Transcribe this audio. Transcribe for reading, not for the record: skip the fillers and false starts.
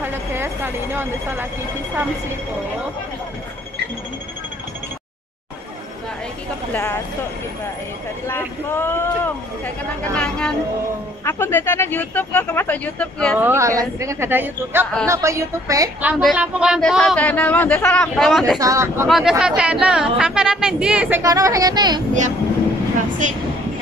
Halo guys, kali ini Wong Desa lagi di Samsiko. Mbak iki keblasuk iki Mbak dari Lampung, kayak kenang-kenangan. Aku ndek channel YouTube kok, masuk YouTube ya. Oh, alah, dengan ada YouTube. Ya, kenapa YouTube? Lampung, Lampung, Wong Desa Channel, Wong Desa Lampung, Wong Desa Channel. Sampai nang ndi sing kono sing ngene? Ya. Asik.